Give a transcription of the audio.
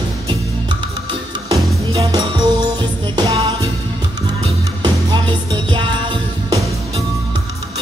Them don't know Mr. Garvey. I'm Mr. Garvey.